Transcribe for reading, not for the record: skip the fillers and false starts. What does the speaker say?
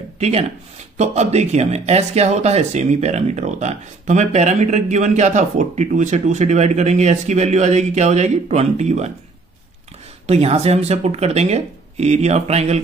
ठीक है ना। तो अब देखिए हमें S क्या होता है, सेमी पैरामीटर होता है। तो हमें पैरामीटर गिवन क्या था, 42 से 2 से डिवाइड करेंगे, S की वैल्यू आ जाएगी, क्या हो जाएगी 21। तो यहां से हम इसे पुट कर देंगे, area of triangle.